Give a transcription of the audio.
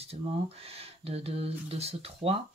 Justement de ce 3.